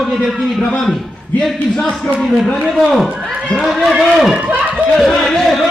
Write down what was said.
Wielkimi brawami. Wielki wrzask robimy. Braniewo! Braniewo! Braniewo!